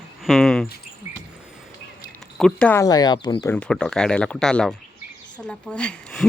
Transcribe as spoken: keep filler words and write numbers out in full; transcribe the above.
हम्म. कुठं आलाय आपण पण फोटो काढायला? कुठं आला? सोलापूर.